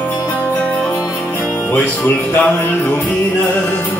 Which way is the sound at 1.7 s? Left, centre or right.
Left.